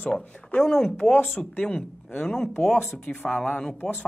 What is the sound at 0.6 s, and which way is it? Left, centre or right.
Speech, centre.